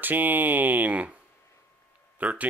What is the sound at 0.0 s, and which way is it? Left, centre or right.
Speech, right.